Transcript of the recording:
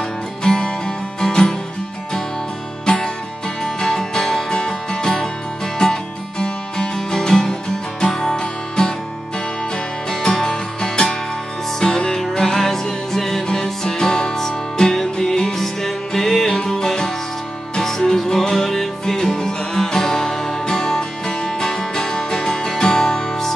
The sun, it rises and it sets in the east and in the west. This is what it feels like.